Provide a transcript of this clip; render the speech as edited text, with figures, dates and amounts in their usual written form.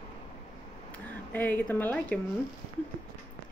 Για τα μαλάκια μου.